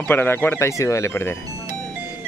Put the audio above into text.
Para la cuarta y sí duele perder.